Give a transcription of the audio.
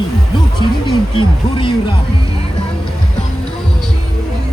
ลูกชิ้นยืนกินบุรีรัมย์